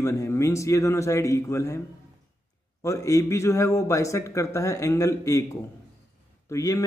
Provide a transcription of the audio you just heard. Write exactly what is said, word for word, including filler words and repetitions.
है, मीन्स ये दोनों साइड इक्वल है, और ए बी जो है वो बाइसेक्ट करता है एंगल ए को। तो ये मैं।